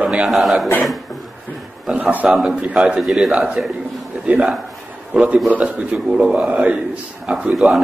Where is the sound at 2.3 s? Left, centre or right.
Centre.